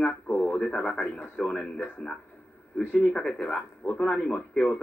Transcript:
学校を出たばかりの少年ですが、牛にかけては大人にも引けを取